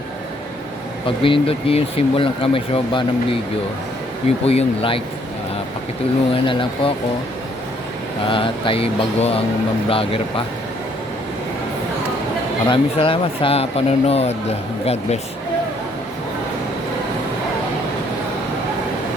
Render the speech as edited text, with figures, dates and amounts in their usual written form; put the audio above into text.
Pag pinindot niyo yung symbol ng kamay sa baba ng video, yun po yung like. Pakitulungan na lang po ako. Tayo bago ang vlogger pa. Maraming salamat sa panonood. God bless.